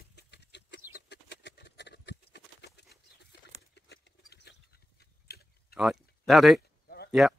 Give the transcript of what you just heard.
All right, that'll do. Yeah.